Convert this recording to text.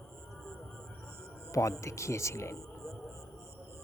পথ দেখিয়েছিলেন।